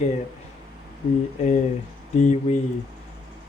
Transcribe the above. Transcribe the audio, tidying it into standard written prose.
เกต BADV.